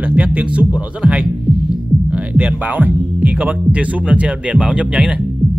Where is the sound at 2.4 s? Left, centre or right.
Right.